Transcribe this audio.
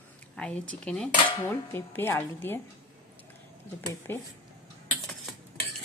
আর এই চিকেনের ঝোল, পেঁপে আলু দিয়ে, পেঁপে।